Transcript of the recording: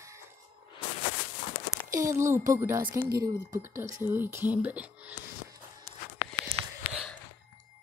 And little polka dots. Can't get over the polka dots, so we can, but.